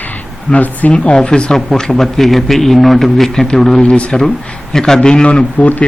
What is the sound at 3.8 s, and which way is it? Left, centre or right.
A man's voice, left.